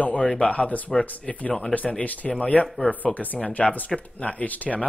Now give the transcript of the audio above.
Don't worry about how this works if you don't understand HTML yet. We're focusing on JavaScript, not HTML.